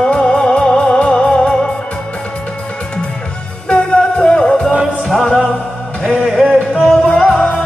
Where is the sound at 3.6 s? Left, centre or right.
Left.